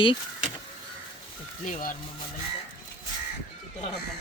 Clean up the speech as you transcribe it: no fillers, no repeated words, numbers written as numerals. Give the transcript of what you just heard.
એટલી વારમાં મને.